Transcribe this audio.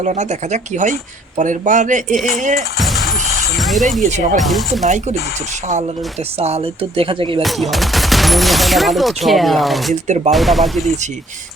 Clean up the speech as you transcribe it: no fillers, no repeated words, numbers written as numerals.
না, দেখা যাক কি হয় পরের বারে। এ এ এ ইস, মেরেই দিয়েছিল, আমার হেলথ তো নাই করে দিচ্ছিল শাল সাল। তো দেখা যাক এবার কি হয়, মনে হয় না ভালো কিছু হবে। আমার হেলথের 12টা বাজিয়ে দিয়েছি।